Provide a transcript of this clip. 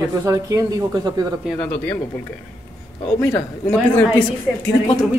Yo quiero saber quién dijo que esa piedra tiene tanto tiempo, porque... Oh, mira, una piedra en el piso. Tiene 4000.